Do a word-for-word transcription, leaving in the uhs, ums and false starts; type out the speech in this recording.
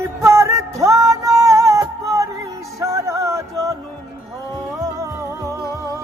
প্রার্থনা করি সারা জনম।